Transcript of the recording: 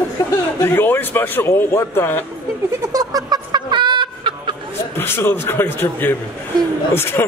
You going special? Oh, what the? Special is going strip gaming. Let's go.